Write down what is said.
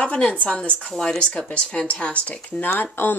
Provenance on this kaleidoscope is fantastic. Not only